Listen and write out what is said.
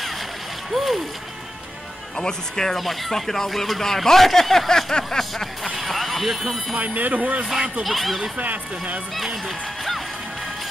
Woo! I wasn't scared. I'm like, fuck it, I'll live or die. Bye! Here comes my mid-horizontal that's really fast and has advantage.